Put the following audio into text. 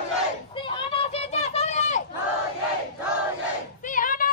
စစ်အာဏာရှင်ကျဆုံးရေး။ စစ်အာဏာ